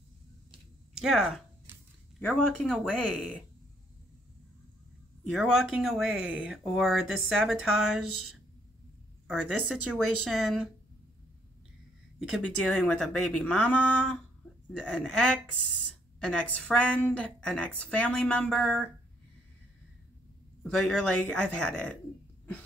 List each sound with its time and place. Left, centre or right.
0.9 s speech: centre
5.3 s speech: centre
8.0 s speech: left
9.8 s speech: centre
12.2 s speech: centre
20.6 s speech: centre